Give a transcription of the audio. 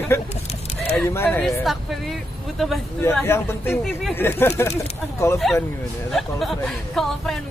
Gimana ya? Feby Stuck, Feby butuh bantuan. Ya, yang penting call a friend gimana? Atau call a friend ya? Call a friend.